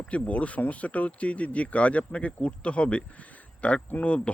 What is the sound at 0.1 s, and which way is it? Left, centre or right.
Speech, left.